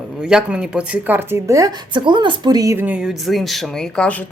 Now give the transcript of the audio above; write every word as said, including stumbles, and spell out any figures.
Як мені по цій карті йде, це коли нас порівнюють з іншими і кажуть,